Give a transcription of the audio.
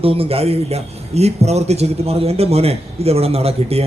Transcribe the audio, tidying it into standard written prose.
ഒന്നും കാര്യമില്ല. ഈ പ്രവൃത്തി ചെയ്തിട്ട് പറഞ്ഞു, എന്റെ മോനെ ഇതെവിടെ നട കിട്ടിയ?